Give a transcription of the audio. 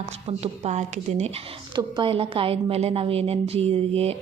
Spoon ತುಪ್ಪ ಹಾಕಿದ್ದೀನಿ. ತುಪ್ಪ ಎಲ್ಲ ಕಾಯ್ದ ಮೇಲೆ ನಾವು ಏನೇನು ಜೀರಿಗೆ.